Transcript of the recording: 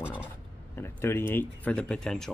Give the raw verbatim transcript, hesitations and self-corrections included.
One off. And a thirty-eight for the potential.